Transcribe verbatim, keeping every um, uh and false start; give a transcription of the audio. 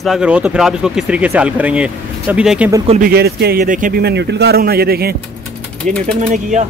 अगर हो तो फिर आप इसको किस तरीके से हल करेंगे। तो अभी देखें बिल्कुल भी गियर इसके, ये देखें अभी मैं न्यूट्रल कर रहा हूँ ना, ये देखें ये न्यूट्रल मैंने किया।